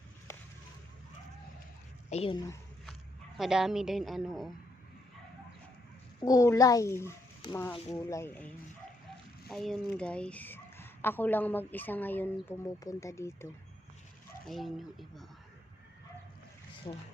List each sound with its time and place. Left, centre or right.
2.0 s a woman's voice: left
3.3 s a woman's voice: centre
6.1 s speech: centre
9.5 s speech: centre
14.4 s a woman's voice: centre
16.9 s a woman's voice: left